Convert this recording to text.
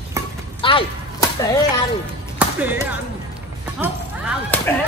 Ai? Để anh. Để anh. Để.